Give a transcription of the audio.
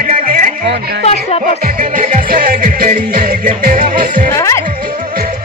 परसुआ।